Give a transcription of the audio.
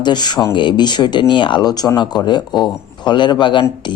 সঙ্গে এই বিষয়টা নিয়ে আলোচনা করে ও ফলের বাগানটি।